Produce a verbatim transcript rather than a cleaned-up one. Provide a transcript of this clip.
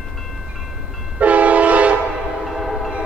(no speech)